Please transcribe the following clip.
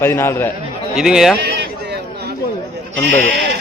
14.5. இதுங்கய்யா? 9.